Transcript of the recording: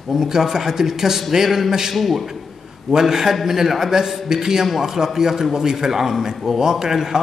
ومكافحة الكسب غير المشروع والحد من العبث بقيم وأخلاقيات الوظيفة العامة. وواقع الحال.